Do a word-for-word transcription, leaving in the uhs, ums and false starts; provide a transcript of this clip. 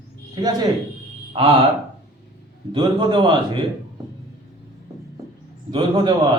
ঠিক আছে? আর দৈর্ঘ্য দেওয়া আছে, দৈর্ঘ্য দেওয়া।